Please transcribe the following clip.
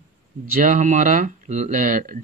ज हमारा।